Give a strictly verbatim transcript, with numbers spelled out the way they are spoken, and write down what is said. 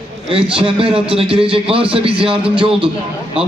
Evet, çember hattına girecek varsa biz yardımcı olduk. Ama